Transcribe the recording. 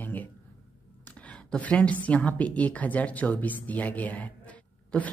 तो फ्रेंड्स यहाँ पे 1024 दिया गया है। तो।